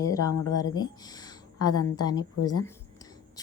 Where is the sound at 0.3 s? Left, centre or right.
Left.